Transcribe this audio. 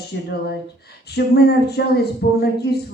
Долать, щоб ми навчались повноті.